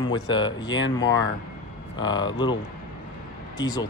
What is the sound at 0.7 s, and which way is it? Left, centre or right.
Speech, left.